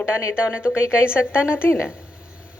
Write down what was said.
મોટા નેતાઓને તો કંઈ કહી શકતા નથી ને.